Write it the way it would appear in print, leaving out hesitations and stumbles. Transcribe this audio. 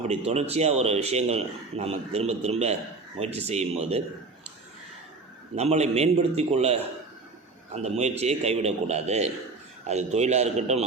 அப்படி தொடர்ச்சியாக ஒரு விஷயங்கள் நாம் திரும்ப திரும்ப முயற்சி செய்யும்போது நம்மளை மேம்படுத்தி கொள்ள அந்த முயற்சியை கைவிடக்கூடாது. அது தொழிலாக இருக்கட்டும்.